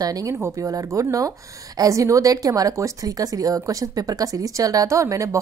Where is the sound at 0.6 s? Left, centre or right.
Right.